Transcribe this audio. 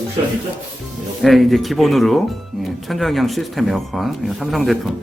옵션이죠? 네, 이제 기본으로 천정형 시스템 에어컨, 이거 삼성 제품.